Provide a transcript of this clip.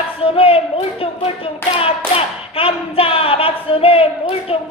박수는 울퉁불퉁 짝짝 감자 박수는 울퉁.